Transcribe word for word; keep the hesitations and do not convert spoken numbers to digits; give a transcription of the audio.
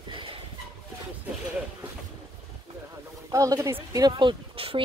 Oh, look at these beautiful trees.